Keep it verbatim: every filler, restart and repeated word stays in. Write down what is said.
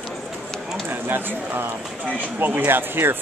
And that's um, what we have here.